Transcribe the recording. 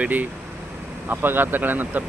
ಅಪಘಾತಗಳನ್ನು.